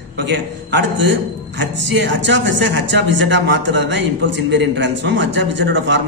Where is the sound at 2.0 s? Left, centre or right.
Right.